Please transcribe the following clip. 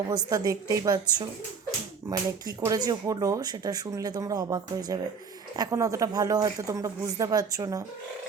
অবস্থা দেখতেই পাচ্ছ, মানে কি করে যে হলো সেটা শুনলে তোমরা অবাক হয়ে যাবে। এখন অতটা ভালো হয়তো তোমরা বুঝতে পারছো না।